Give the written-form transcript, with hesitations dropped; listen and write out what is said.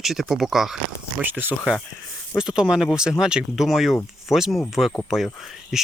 Бачите, по боках, бачите, сухе. Ось тут у мене був сигнальчик, думаю, возьму, викопаю. І